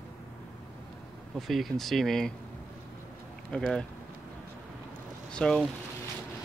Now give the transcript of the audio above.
Hopefully you can see me. Okay. So,